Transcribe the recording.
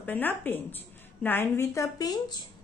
A pinch, 9 with a pinch,